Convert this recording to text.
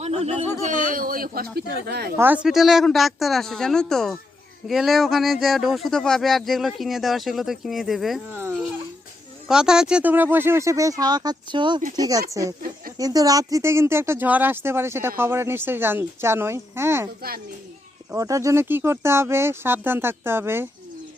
ওই হসপিটাল। হসপিটালে এখন ডাক্তার আসে জানো তো, গেলে ওখানে যে ওষুধও পাবে, আর যেগুলো কিনে দেওয়ার সেগুলো তো কিনে দেবে। কথা হচ্ছে তোমরা বসে বসে বেশ হাওয়া খাচ্ছ, ঠিক আছে, কিন্তু রাত্রিতে কিন্তু একটা ঝড় আসতে পারে, সেটা খবরে নিশ্চয়ই জানোই। হ্যাঁ, ওটার জন্য কি করতে হবে? সাবধান থাকতে হবে।